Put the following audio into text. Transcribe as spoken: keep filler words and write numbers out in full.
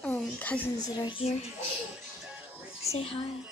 Um, cousins that are here. Say hi.